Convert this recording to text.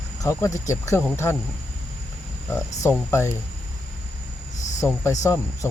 เขาก็จะเก็บเครื่องของท่าน ส่งไปซ่อมส่ง